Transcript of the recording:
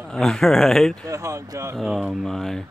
All right. That honk got me. Oh my.